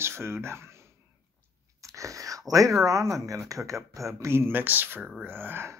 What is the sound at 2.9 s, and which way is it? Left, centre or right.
Speech, right.